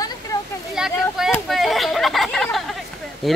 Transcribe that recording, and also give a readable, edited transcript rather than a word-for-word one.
Creo que la que puede, puede. Y